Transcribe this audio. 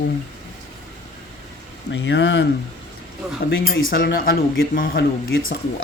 Ayan. Sabi nyo, isa lang na kalugit, mga kalugit sa kuha.